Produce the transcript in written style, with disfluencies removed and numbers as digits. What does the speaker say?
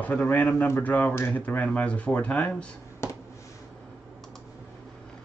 For the random number draw, we're going to hit the randomizer 4 times.